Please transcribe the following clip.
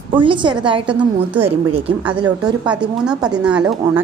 ഉള്ളി ചെറുതായിട്ടൊന്ന് മൂത്ത് വരുമ്പോഴേക്കും അതിലോട്ട് ഒരു 13-14 ഉണക്ക